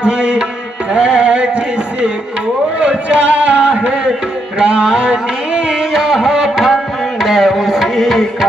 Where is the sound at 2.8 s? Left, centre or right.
Right.